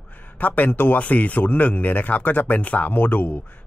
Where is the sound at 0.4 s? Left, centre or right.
Left.